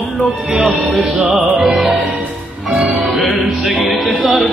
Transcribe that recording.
Lo que has besado, el seguirte.